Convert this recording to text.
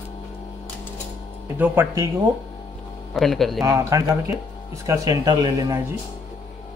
ये दो पट्टी को अखंड कर लेना। हाँ, अखंड करके इसका सेंटर ले लेना है जी।